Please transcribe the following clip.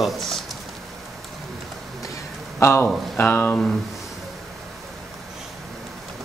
Thoughts? Oh,